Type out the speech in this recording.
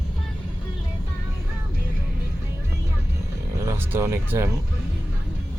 রাস্তায় অনেক জ্যাম।